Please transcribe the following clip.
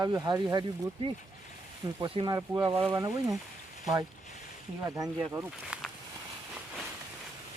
આવી હારી હારી ગોતી હું પછી મારે પૂરા વાળવાના હોય ને ભાઈ, એવા ધાંધિયા કરું.